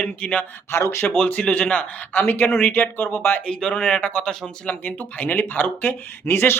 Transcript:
কিনা। ফারুক সে বলছিল যে না, আমি কেন রিটায়ার্ড করবো বা এই ধরনের একটা কথা শুনছিলাম, কিন্তু ফাইনালি ফারুককে নিজের।